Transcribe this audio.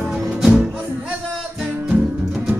Mustn't hesitate.